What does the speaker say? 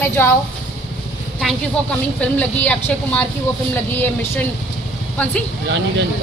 में जाओ, thank you for coming film लगी है, अक्षय कुमार की वो फिल्म लगी है, मिशन कौन सी? रानीगंज।